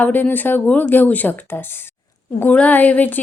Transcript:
आवडीनुसार गूळ घेऊ शकतास. गुळाऐवजी.